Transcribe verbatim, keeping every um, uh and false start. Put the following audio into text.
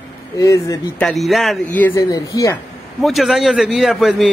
Es vitalidad y es energía. Muchos años de vida, pues mi.